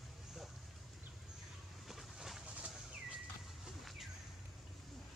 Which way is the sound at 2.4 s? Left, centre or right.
Right.